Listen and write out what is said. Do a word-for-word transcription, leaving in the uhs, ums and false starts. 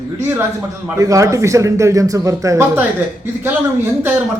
ಇಡೀ ರಾಜ್ಯ ಮಟ್ಟದಲ್ಲಿ ಈಗ ಆರ್ಟಿಫಿಷಿಯಲ್ ಇಂಟೆಲಿಜೆನ್ಸ್ ಬರ್ತಾ ಇದೆ. ಬರ್ತಾ ಇದೆ. ಇದಕ್ಕೆಲ್ಲ ನಾವು ಹೆಂಗ್ ತಯಾರು ಮಾಡ್ತೀವಿ?